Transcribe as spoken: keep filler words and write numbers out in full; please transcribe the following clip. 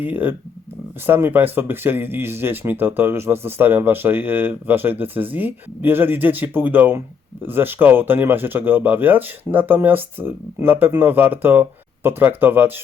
Sami Państwo by chcieli iść z dziećmi, to, to już Was zostawiam waszej, waszej decyzji. Jeżeli dzieci pójdą ze szkołą, to nie ma się czego obawiać, natomiast na pewno warto potraktować.